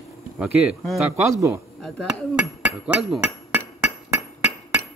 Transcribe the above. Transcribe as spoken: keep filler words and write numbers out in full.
Aqui? Tá quase bom. Ah, tá bom. Tá quase bom.